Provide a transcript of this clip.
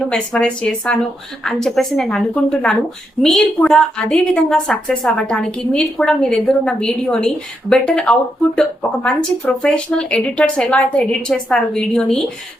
Mesmerise చేశాను అని చెప్పేసి నేను అనుకుంటున్నాను. మీరు కూడా అదే విధంగా సక్సెస్ అవ్వటానికి, మీరు కూడా మీ దగ్గర ఉన్న వీడియోని బెటర్ అవుట్పుట్, ఒక మంచి ప్రొఫెషనల్ ఎడిటర్స్ ఎలా అయితే ఎడిట్ చేస్తారో వీడియోని,